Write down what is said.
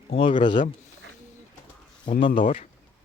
Ona kıracağım. Ondan da var.